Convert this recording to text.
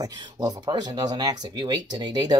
Well, if a person doesn't ask if you ate today, they